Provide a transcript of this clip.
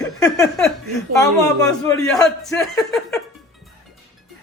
આમાં પાસવર્ડ યાદ છે.